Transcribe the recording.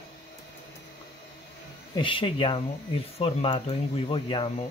E scegliamo il formato in cui vogliamo.